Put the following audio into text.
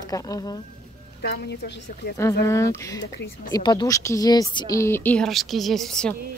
Ага. Там у нее тоже вся клетка для Christmas. И подушки есть, и игрушки есть, все.